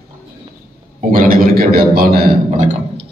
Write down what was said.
உங்கள் அனைவருக்கும் என்னுடைய அன்பான வணக்கம்.